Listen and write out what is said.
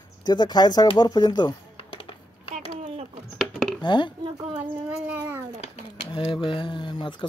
ते तर खायला सगळं बर्फ तो. टाका मला नको. हा. नको, मला नाही आवडत. ए बे, माझं.